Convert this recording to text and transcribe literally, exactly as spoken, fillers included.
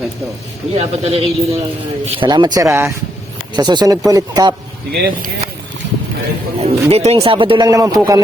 Hindi, apat na kilo na lang. Salamat, sir, ah. Sa susunod po ulit, Kap. Sige. Dito yung Sabado lang naman po kami.